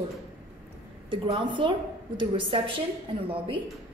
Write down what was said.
The ground floor with a reception and a lobby.